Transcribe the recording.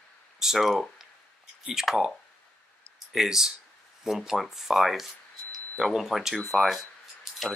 So each pot is 1.5, no, 1.25 of a